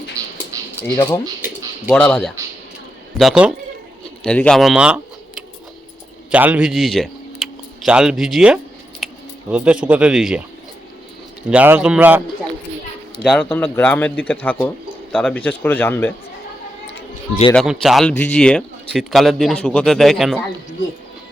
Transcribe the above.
এইরকম বড়া ভাজা। দেখো এদিকে আমার মা চাল ভিজিয়েছে, চাল ভিজিয়ে রোদে শুকোতে দিয়েছে। যারা তোমরা গ্রামের দিকে থাকো তারা বিশেষ করে জানবে যে এরকম চাল ভিজিয়ে শীতকালের দিনে শুকোতে দেয় কেন। চাল দিয়ে।